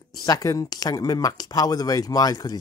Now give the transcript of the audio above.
Second, Centre mid max power. The reason why is because he's